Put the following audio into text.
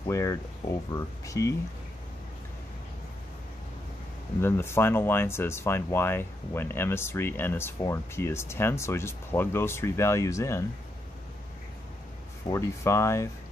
Squared over p. And then the final line says find y when m is 3, n is 4, and p is 10. So we just plug those three values in. 45.